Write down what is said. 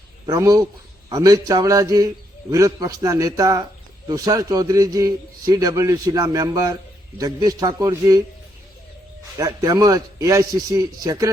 પ્રમુખ અમિત ચાવડાજી, વિરોધ પક્ષના નેતા તુષાર ચૌધરીજી, સીડબ્લ્યુસીના મેમ્બર જગદીશ ઠાકોરજી તેમજ એઆઈસીસી સેક્રેટરી.